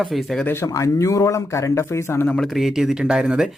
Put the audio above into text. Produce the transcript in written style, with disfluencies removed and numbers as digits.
Affairs ഏകദേശം 500ഓളം current affairs ആണ് നമ്മൾ ക്രിയേറ്റ് ചെയ്തിട്ടുണ്ടായിരുന്നത്.